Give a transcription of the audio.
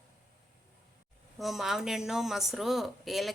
ಮಾವಿನ ಹಣ್ಣು, ಮೊಸರು, ಏಲಕ್ಕಿ.